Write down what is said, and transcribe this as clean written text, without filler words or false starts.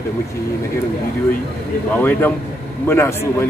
Da muke yi na irin bidiyoyi, ba wai don muna so ba.